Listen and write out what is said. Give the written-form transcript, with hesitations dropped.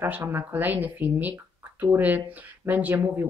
Zapraszam na kolejny filmik, który będzie mówił